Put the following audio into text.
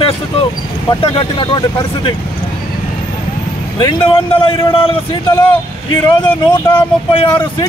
కాంగ్రెస్కు పట్టం కట్టినటువంటి పరిస్థితి. 224 సీట్లలో ఈ రోజు 136 సీట్లు.